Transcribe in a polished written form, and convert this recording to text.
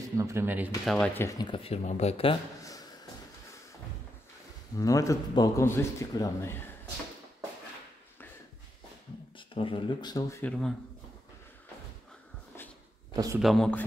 Например, есть бытовая техника фирмы БК. Но этот балкон застекленный. Это тоже Люксел фирма. Посудомойка.